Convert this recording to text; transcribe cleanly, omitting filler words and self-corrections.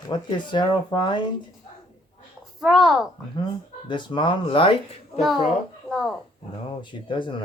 What did Sarah find? Frog. Does Mom like the No. frog? No. No, she doesn't.